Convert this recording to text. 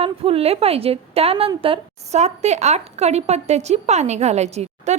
फुलले पाहिजे. त्यानंतर 7 ते 8 कढीपत्त्याची पाने घालायची. तर.